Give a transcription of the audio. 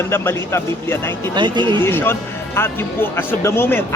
Magandang Balita Biblia 1980 1980 edition. At yung po, as of the moment,